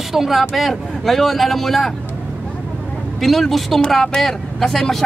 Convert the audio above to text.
Tong rapper. Ngayon, alam mo na. Pinulbos tong rapper kasi masyado.